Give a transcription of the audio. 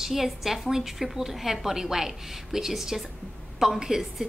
She has definitely tripled her body weight, which is just bonkers to